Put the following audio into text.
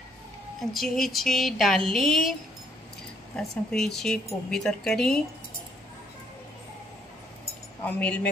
ଆଜି ହେଇଛି ଡାଲି, ତା ସାଙ୍ଗକୁ ହେଇଛି କୋବି ତରକାରୀ ଆଉ ମିଲ୍।